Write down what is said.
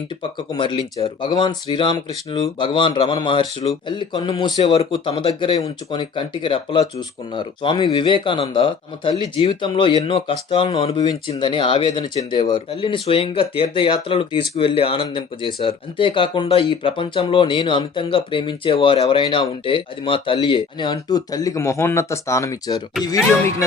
ఇంటి పక్కకు మరలించారు. భగవాన్ శ్రీరామకృష్ణులు, భగవాన్ రమణ మహర్షులు తల్లి కన్ను మూసే వరకు తమ దగ్గరే ఉంచుకొని కంటికి రెప్పలా చూసుకున్నారు. స్వామి వివేకానంద తమ తల్లి జీవితంలో ఎన్నో కష్టాలను అనుభవించిందని ఆవేదన చెందేవారు. తల్లిని స్వయంగా తీర్థయాత్రలు తీసుకువెళ్లి ఆనందింపజేశారు. అంతేకాకుండా ఈ ప్రపంచంలో నేను అమితంగా ప్రేమించే వారు ఎవరైనా ఉంటే అది మా తల్లియే అని అంటూ తల్లికి మహోన్నత స్థానం ఇచ్చారు. ఈ వీడియో మీకు